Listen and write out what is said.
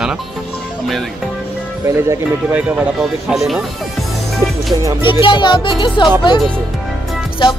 है ना, अमेजिंग। पहले जाके मीठी भाई का वड़ा पाव भी खा लेना, फिर पूछेंगे हम लोग। क्या यहाँ पे जो आप लोगों से। सब।